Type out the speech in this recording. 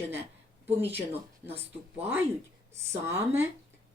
Помічено, наступають саме.